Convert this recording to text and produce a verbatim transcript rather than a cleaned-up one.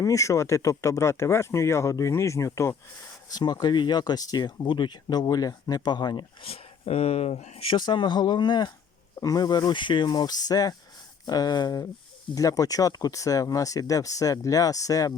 Перемішувати, тобто брати верхню ягоду і нижню, то смакові якості будуть доволі непогані. Е, Що саме головне, ми вирощуємо все. Е, Для початку це в нас іде все для себе.